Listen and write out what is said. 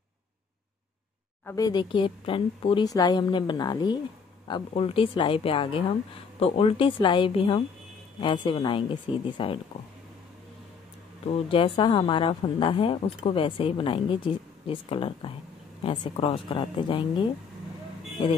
अब ये देखिए फ्रेंड, पूरी सिलाई हमने बना ली। अब उल्टी सिलाई पे आ गए हम, तो उल्टी सिलाई भी हम ऐसे बनाएंगे सीधी साइड को। तो जैसा हमारा फंदा है उसको वैसे ही बनाएंगे जिस कलर का है, ऐसे क्रॉस कराते जाएंगे। ये।